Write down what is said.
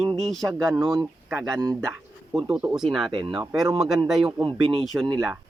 Hindi siya ganun kaganda kung tutuusin natin, no? Pero maganda yung combination nila.